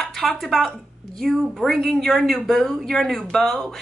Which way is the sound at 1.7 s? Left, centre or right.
Centre.